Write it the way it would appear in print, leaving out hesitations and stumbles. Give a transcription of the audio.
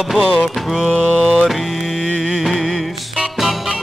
Μποχώρης.